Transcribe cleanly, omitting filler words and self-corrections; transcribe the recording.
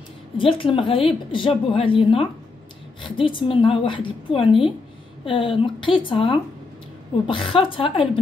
ديال المغرب جابوها لينا، خديت منها واحد ال poignée، نقيتها وبخرتها.